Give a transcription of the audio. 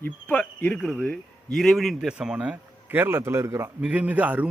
இப்போ இருக்கிறது இறைவனின் தேசமான கேரளத்தில் இருக்கிறோம். மிக மிக.